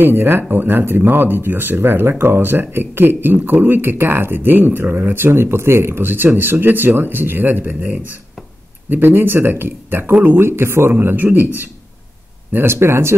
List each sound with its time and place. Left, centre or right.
0.0 s speech: right
10.4 s a man's voice: right
12.5 s a man's voice: right